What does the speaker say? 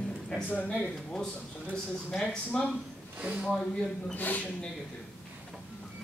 Excellent, negative, awesome. So this is maximum in my weird notation, negative.